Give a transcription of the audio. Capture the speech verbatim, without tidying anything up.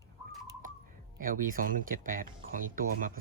แอล บี สองหนึ่งเจ็ดแปด ของอีกตัวมาผ